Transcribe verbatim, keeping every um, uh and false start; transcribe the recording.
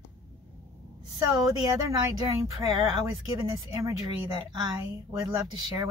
So the other night during prayer, I was given this imagery that I would love to share with.